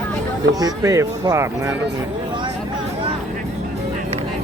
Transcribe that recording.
ดูพี่เป้ฟาร์มนะลูกนี้